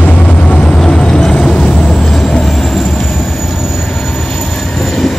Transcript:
(no speech)